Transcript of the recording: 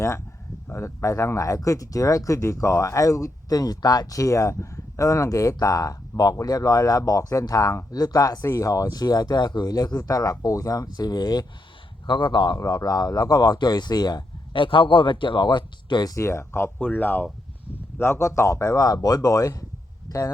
ย ไปทางไหนขึ้นจะได้ขึ้นดีก่อไอ้เจนิตาเชียร์แล้วนังเกตาบอกเรียบร้อยแล้วบอกเส้นทางลึตะสี่หอเชียร์จะคือเรียกคือตะหลักปูใช่ไหมสีหมี เขาก็ตอบเราแล้วก็บอกจอยเสียไอ้เขาก็มาจะบอกว่าจอยเสียขอบคุณเรา เราก็ตอบไปว่าบอยบอย แค่นั้น